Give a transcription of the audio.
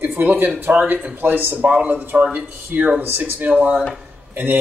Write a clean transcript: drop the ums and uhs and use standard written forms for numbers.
If we look at a target and place the bottom of the target here on the 6 mil line, and then